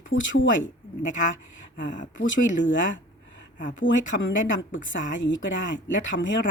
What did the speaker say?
ผู้ช่วยนะคะ ผู้ช่วยเหลือ ผู้ให้คำแนะนำปรึกษาอย่างนี้ก็ได้ แล้วทำให้